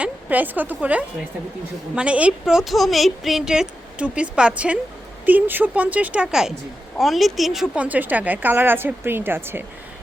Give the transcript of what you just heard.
Price কত করে? Price থাকবে 350। মানে এই প্রথম এই প্রিন্টের টু পিস পাচ্ছেন 350 টাকায়। জি। অনলি 350 টাকায়। কালার আছে, প্রিন্ট আছে।